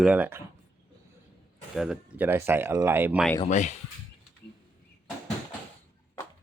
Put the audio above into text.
แล้วแหละ จะได้ใส่อะไรใหม่เข้าไหม